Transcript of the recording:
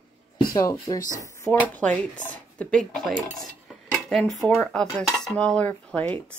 So there's 4 plates, the big plates, then 4 of the smaller plates.